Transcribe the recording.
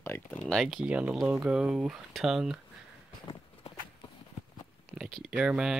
Like the Nike on the logo, tongue, Nike Air Max.